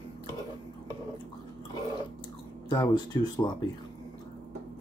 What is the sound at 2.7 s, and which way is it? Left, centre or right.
Speech, centre.